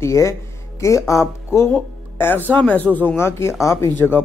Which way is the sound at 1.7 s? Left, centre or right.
Left.